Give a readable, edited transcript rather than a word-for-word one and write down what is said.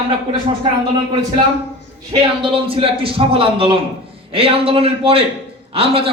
আমরা কোটা সংস্কার আন্দোলন করেছিলাম, সেই আন্দোলন ছিল একটি সফল আন্দোলন। এই আন্দোলনের পরে আমরা